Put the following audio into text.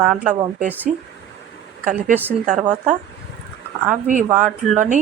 దాంట్లో వంపేసి కలిపేసిన తర్వాత అవి వాటిలోని.